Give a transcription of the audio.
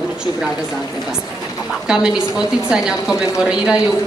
Području grada Zagreba. Kameni spoticanja komemoriraju.